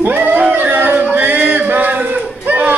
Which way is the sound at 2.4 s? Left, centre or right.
Right.